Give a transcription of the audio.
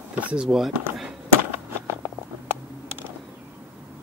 This is what